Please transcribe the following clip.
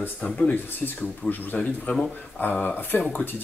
C'est un bon exercice que je vous invite vraiment à faire au quotidien.